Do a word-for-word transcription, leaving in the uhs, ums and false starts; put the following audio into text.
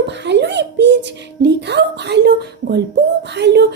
ভালোই পেজ, লেখাও ভালো, গল্পও ভালো।